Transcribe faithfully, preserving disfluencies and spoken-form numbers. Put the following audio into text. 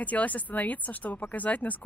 Хотелось остановиться, чтобы показать, насколько